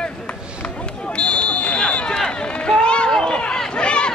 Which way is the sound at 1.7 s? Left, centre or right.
Left.